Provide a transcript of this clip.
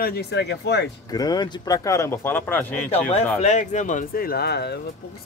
Grande, será que é forte? Grande pra caramba, fala pra gente. Então, mas é flex, né, mano? Sei lá, é pouco.